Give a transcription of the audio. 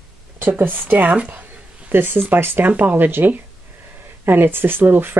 Took a stamp. This is by Stampology, and it's this little